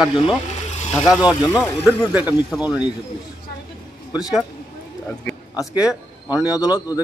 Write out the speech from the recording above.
জন্য, ঢাকা দেওয়ার জন্য ওদের বিরুদ্ধে একটা মিথ্যা মামলা নিয়েছে পুলিশ। পরিষ্কার। আজকে মাননীয় আদালত ওদের।